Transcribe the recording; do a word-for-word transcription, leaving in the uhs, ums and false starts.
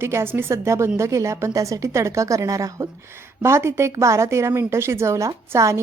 Gas मी सध्या बंद केला, आपण त्यासाठी तडका करणार आहोत. भात इथे एक बारा तेरा मिनटं शिजवला. चाळणी.